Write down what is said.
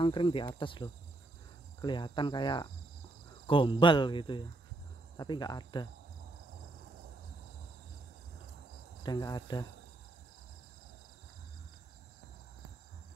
Angkring di atas loh, kelihatan kayak gombal gitu ya, tapi nggak ada, udah nggak ada.